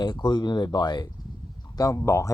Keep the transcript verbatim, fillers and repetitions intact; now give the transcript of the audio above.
คุยกันบ่อยๆ ต้องบอกให้